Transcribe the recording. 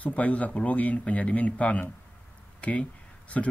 Super user ku login kwenye admin panel. Okay. So.